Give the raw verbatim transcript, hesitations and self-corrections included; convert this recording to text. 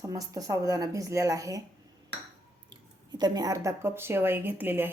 मस्त साबुदाणा भिजलेला आहे. इथं मी अर्धा कप शेवाई घेतलेली आहे.